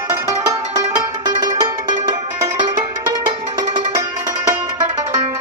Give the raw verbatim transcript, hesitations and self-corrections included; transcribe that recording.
(no speech)